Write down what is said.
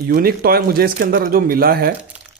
Unique toy मुझे इसके अंदर जो मिला है।